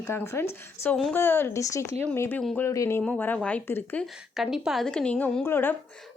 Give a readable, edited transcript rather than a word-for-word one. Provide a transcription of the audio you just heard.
இருக்காங்க friends. So உங்கள் டிஸ்ட்ரிக்ட்லேயும் maybe உங்களுடைய நேமும் வர வாய்ப்பு இருக்குது. கண்டிப்பாக அதுக்கு நீங்கள் உங்களோட